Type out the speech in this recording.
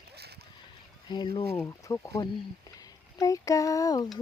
ให้ลูกทุกคน ได้ก้าว